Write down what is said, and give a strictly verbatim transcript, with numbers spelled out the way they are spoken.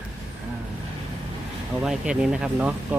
อ่า เอาไว้แค่นี้นะครับเนาะก็